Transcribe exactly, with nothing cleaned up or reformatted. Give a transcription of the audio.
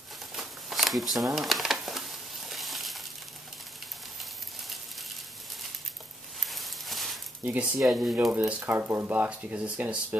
Scoop some out. You can see I did it over this cardboard box because it's gonna spill.